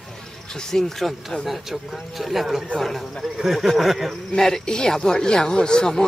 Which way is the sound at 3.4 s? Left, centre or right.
Centre.